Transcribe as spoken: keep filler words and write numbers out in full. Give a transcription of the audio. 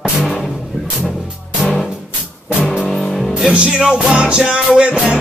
If she don't watch out with that.